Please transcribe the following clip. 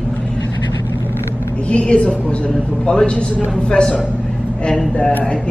He is, of course, an anthropologist and a professor. And I think